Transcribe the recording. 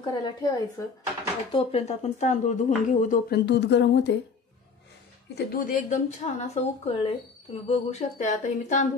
करायला ठेवायचं. तोपर्यंत आपण तांदूळ धुवून घेऊ, तोपर्यंत दूध गरम होते. इथे दूध एकदम छान असं उकळलंय, तुम्ही बघू शकता. आता हे मी तांदूळ.